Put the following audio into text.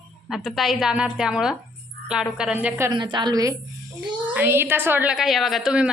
आता ताई जाणार, त्यामुळं लाडू करंजा करणं चालू आहे. आणि इथं सोडलं का हे बघा तुम्ही.